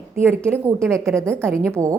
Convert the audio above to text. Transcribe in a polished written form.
തീ ഒരിക്കലും കൂട്ടി വെക്കരുത്, കരിഞ്ഞു പോവും.